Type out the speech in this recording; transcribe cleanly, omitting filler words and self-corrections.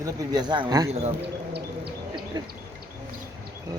ศิลปินเบียร์สร้างเมื่อกี้แล้วครับ